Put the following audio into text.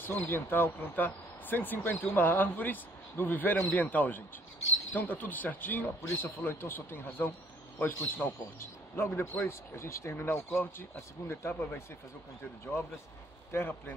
Ambiental, plantar 151 árvores no viveiro ambiental, gente. Então tá tudo certinho, a polícia falou, então só tem razão, pode continuar o corte. Logo depois que a gente terminar o corte, a segunda etapa vai ser fazer o canteiro de obras, terra plena.